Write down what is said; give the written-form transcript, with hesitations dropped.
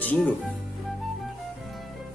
Dinho.